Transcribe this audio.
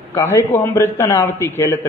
काहे को हम ब्रज तन आवती खेलत।